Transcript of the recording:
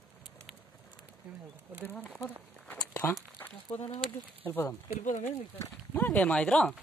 వెళ్ళిపోదాం. వెళ్ళిపోదాం. మనకేమాయిదిరా?